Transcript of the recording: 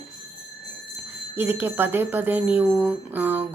ಇದಕ್ಕೆ ಪದೇ ಪದೇ ನೀವು.